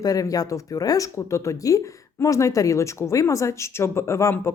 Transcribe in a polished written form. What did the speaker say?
Перем'ято в пюрешку, то тоді можна й тарілочку вимазати, щоб вам.